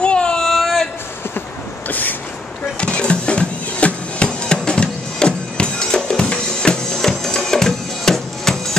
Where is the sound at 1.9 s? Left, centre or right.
Left.